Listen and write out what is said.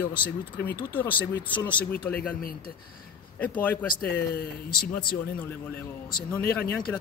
Ero seguito, prima di tutto sono seguito legalmente e poi queste insinuazioni non le volevo, se non era neanche la.